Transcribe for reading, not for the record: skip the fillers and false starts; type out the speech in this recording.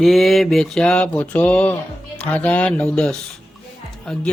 2 2 4 5 6 7 8 9 10 11.